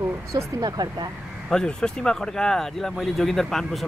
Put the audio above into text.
स्वस्तिमा खड्का। हजुर, स्वस्तिमा खड्काजीलाई मैले जोगिन्दर पान पसल।